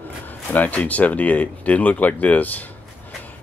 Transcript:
In 1978. Didn't look like this.